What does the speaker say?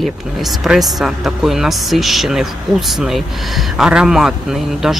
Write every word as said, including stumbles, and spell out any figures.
Эспрессо такой насыщенный, вкусный, ароматный. Даже